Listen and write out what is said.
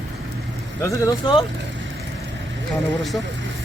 6개 넣었어? 다 넣어버렸어?